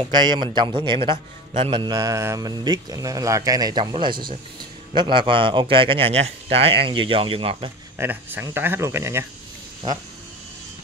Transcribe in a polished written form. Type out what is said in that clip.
Một cây mình trồng thử nghiệm rồi đó, nên mình biết là cây này trồng rất là ok cả nhà nha. Trái ăn vừa giòn vừa ngọt đó. Đây nè, sẵn trái hết luôn cả nhà nha. Đó.